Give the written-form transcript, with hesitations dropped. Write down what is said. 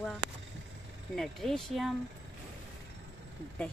हुआ, नटरेशियम।